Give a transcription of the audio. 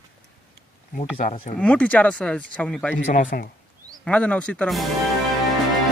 मोठी चारा छावणी. मोठी चारा छावणी पाहिजे. तुमचं नाव सांगा. माझं नाव सीताराम.